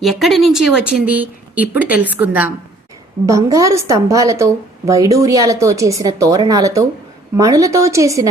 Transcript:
ఎక్కడి నుంచి వచ్చింది? ఇప్పుడు తెలుసుకుందాం. బంగారు స్తంభాలతో, వైడూర్యాలతో చేసిన తోరణాలతో, మణులతో చేసిన